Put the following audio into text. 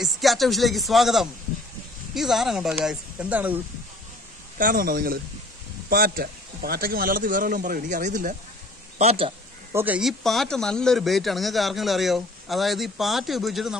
സ്കാറ്റ ഫിഷിലേക്ക് സ്വാഗതം. ഈ സാധനം കണ്ടോ ഗായ്സ്, എന്താണത് കാണുന്നുണ്ടോ നിങ്ങൾ? പാറ്റ. പാറ്റയ്ക്ക് മലയാളത്തിൽ വേറെ വല്ലതും പറയും, എനിക്കറിയത്തില്ല. പാറ്റ. ഓക്കെ, ഈ പാറ്റ നല്ലൊരു ബെയ്റ്റാണ്. നിങ്ങൾക്ക് ആർക്കെങ്കിലും അറിയാമോ? അതായത് ഈ പാറ്റ ഉപയോഗിച്ചിട്ട്.